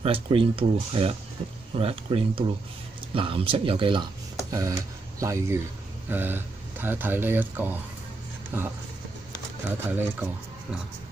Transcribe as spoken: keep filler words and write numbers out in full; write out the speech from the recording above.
Red green blue 係啊，red green blue 藍色有幾藍？誒、呃，例如誒睇一睇呢一個啊，睇一睇呢一個嗱。